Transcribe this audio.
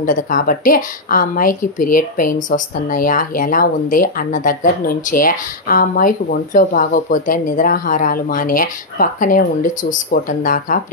ఉండదు కాబట్టి ఆ అమ్మాయికి పీరియడ్ పెయిన్స్ వస్తున్నాయా, ఎలా ఉంది అన్న దగ్గర నుంచే ఆ అమ్మాయికి ఒంట్లో బాగోపోతే నిద్రాహారాలు మానే పక్కనే ఉండి చూసుకోవటం దాకా.